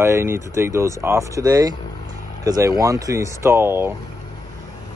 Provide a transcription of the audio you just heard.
I need to take those off today, because I want to install.